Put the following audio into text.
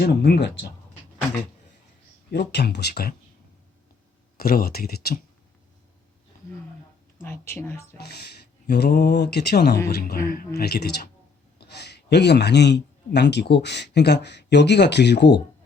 없는 것 같죠? 근데 이렇게 한번 보실까요? 그러가 어떻게 됐죠? 많이 튀났어요. 요렇게 튀어나와 버린 걸 알게 되죠. 여기가 많이 남기고, 그러니까 여기가 길고.